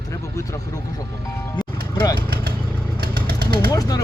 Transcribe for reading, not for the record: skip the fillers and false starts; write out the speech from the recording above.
Треба бути трохи рукожопом. Брать. Ну, можна.